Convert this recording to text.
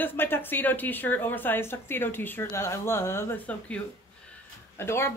This is my tuxedo t-shirt, oversized tuxedo t-shirt that I love. It's so cute. Adorable.